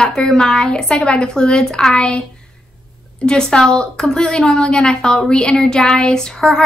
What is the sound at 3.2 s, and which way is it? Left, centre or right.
A woman's voice, centre.